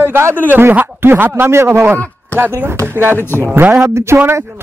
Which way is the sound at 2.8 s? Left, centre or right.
Right.